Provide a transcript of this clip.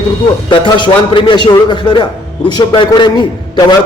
नेतृत्व तथा श्वानप्रेमी अशी ओळख असणाऱ्या ऋषभ गायकवाड यांनी टवाळ.